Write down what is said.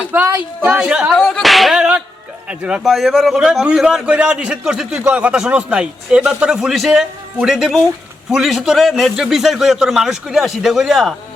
ভাই ভাই। এ, রাখ, রাখ। ভাই, এবার তোরে দুইবার কইরা নিষেধ করছি, তুই কথা শুনস নাই। এবার তোরে পুলিশে উড়ে দিমু, পুলিশে তোরে ন্যায্য বিচার কইরা তোর মানুষ কইরা সিধা কইরা।